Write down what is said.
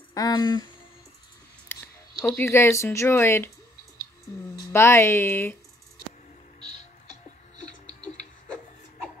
Hope you guys enjoyed. Bye.